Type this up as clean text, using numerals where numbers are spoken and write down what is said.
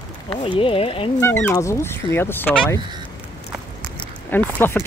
Oh yeah, and more nuzzles from the other side. And Fluffer.